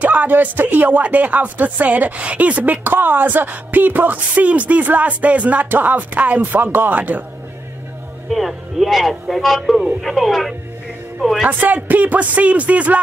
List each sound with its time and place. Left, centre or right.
0.0 s speech: right
8.3 s a man's voice: centre
11.4 s speech: right